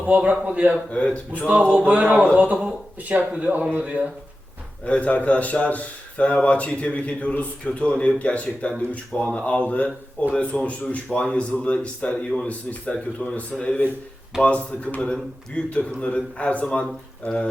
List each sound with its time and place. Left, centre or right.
0.0 s speech: right
0.9 s a man's voice: left
1.7 s speech: right
2.6 s speech: right
4.9 s a man's voice: left